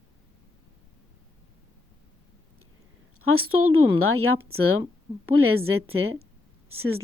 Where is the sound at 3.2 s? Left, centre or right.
Right.